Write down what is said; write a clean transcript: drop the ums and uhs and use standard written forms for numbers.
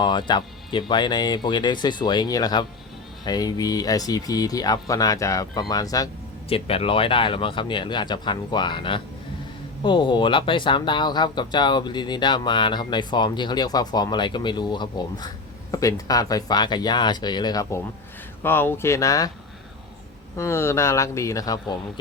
จับเก็บไว้ในโปเกเด็กสวยๆอย่างนี้แหละครับ IV ICP ที่อัพก็น่าจะประมาณสัก 7-800 ได้แล้วมั้งครับเนี่ยหรืออาจจะพันกว่านะ โอ้โห รับไป 3 ดาวครับ กับเจ้าบิลินิด้ามานะครับ ในฟอร์มที่เขาเรียกว่าฟอร์มอะไรก็ไม่รู้ครับผม เป็นธาตุไฟฟ้ากับหญ้าเฉยเลยครับผม ก็โอเคนะ เออน่ารักดีนะครับผม